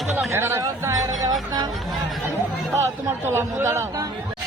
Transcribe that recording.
হ্যাঁ, তোমার তোলাম, দাঁড়াও।